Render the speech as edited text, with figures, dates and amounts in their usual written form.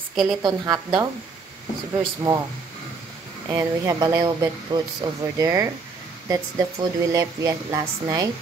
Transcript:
Skeleton hot dog. It's very small. And we have a little bit fruits over there. That's the food we left last night.